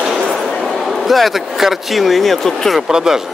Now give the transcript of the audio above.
Да, это картины, нет, тут тоже продажи.